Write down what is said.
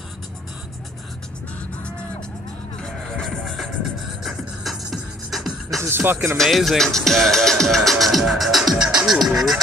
This is fucking amazing. Ooh.